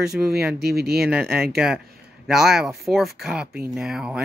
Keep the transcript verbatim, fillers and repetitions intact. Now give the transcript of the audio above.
Movie on D V D, and I, I got, now I have a fourth copy now.